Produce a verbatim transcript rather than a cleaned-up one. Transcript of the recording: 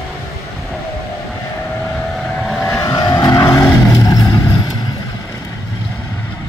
(no speech)